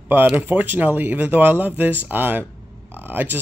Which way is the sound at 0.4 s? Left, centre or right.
Right.